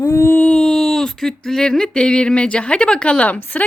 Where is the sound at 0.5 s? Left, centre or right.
Centre.